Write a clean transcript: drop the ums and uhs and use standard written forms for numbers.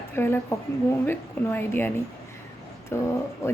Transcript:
রাত্রেবেলা কখন ঘুমোবে কোনো আইডিয়া নেই। তো।